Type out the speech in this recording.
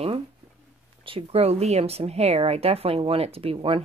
To grow Liam some hair, I definitely want it to be one.